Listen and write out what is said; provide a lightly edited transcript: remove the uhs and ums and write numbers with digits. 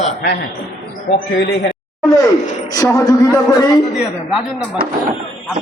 হ্যাঁ হ্যাঁ, পক্ষে হইলে এখানে সহযোগিতা করি। রাজুর নাম্বার।